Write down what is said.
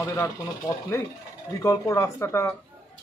আমাদের আর কোনো পথ নেই, বিকল্প রাস্তাটা।